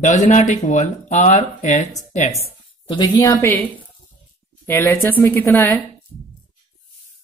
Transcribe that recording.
Does not equal RHS। तो देखिए यहाँ पे LHS में कितना है?